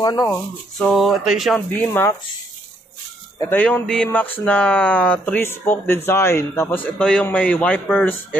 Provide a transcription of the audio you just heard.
Ano, so ito yung siyang D-Max. Ito yung D-Max na 3-spoke design. Tapos ito yung may wipers.